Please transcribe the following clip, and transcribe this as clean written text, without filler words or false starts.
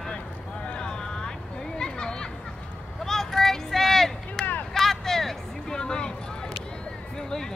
Come on, Grayson. You got this. You get a lead. Get a lead.